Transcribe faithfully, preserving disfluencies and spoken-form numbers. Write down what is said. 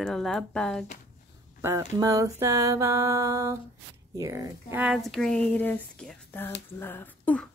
Little love bug. But most of all, you're God's greatest gift of love. Ooh.